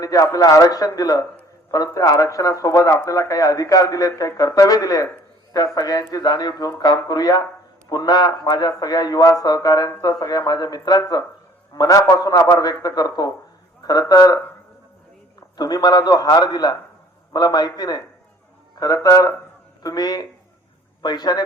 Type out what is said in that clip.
जे आपल्याला आरक्षण दिलं, परंतु त्या आरक्षणासोबत आपल्याला काही अधिकार दिलेत, काही कर्तव्य दिले, त्या सगळ्यांची जाणीव ठेवून काम करूया. पुन्हा माझ्या सगळ्या युवा सहकाऱ्यांचं, सगळ्या माझ्या मित्रांचं मनापासून आभार व्यक्त करतो. खर तर तुम्ही मला जो हार दिला, मला माहिती नाही, खर तर तुम्ही पैशाने.